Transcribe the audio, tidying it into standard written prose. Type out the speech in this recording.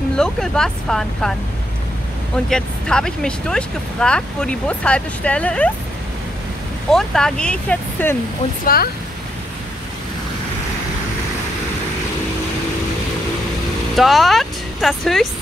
Local Bus fahren kann. Und jetzt habe ich mich durchgefragt, wo die Bushaltestelle ist. Und da gehe ich jetzt hin. Und zwar dort das höchste.